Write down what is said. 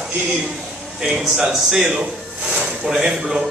Aquí en Salcedo, por ejemplo,